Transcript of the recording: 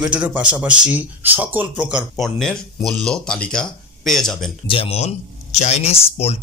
ইনকিউবেটরের পাশাপাশি সকল প্রকার পণ্যের মূল্য তালিকা পেয়ে যাবেন, যেমন চাইনিজ পোল্ট্রি।